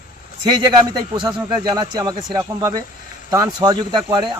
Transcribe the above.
সেই জায়গায় আমি তাই প্রশাসনকে জানাচ্ছি, আমাকে সেরকমভাবে ত্রাণ সহযোগিতা করে।